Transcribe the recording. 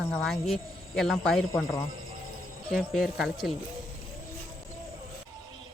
நாங்கள் வாங்கி எல்லாம் பயிர் பண்ணுறோம். என் பேர் கலைச்செல்வி.